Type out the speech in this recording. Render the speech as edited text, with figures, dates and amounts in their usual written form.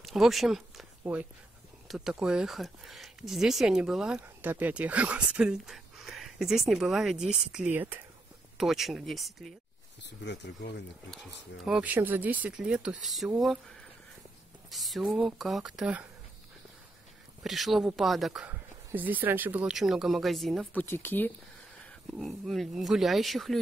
В общем, ой, тут такое эхо. Здесь я не была, да опять эхо, господи. Здесь не была я 10 лет. Точно 10 лет. To su bile trgovine, priča sve. В общем, за 10 лет тут все как-то пришло в упадок. Здесь раньше было очень много магазинов, бутики, гуляющих людей.